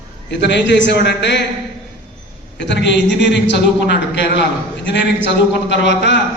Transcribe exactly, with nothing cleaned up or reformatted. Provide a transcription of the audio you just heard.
ఇతను ఏం చేసేవాడంటే, ఇతనికి ఇంజనీరింగ్ చదువుకున్నాడు కేరళలో. ఇంజనీరింగ్ చదువుకున్న తర్వాత.